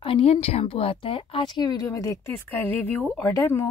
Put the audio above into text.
Onion shampoo आता है। आज की वीडियो में देखते हैं इसका रिव्यू और डेमो।